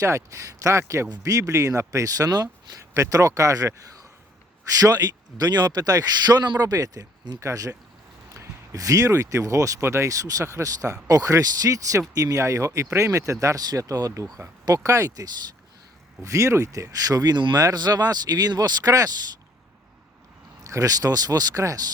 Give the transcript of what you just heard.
Так як в Біблії написано, Петро каже, що до нього питає, що нам робити? Він каже: віруйте в Господа Ісуса Христа, охрестіться в ім'я Його і приймете дар Святого Духа. Покайтесь, віруйте, що Він умер за вас і Він воскрес. Христос воскрес.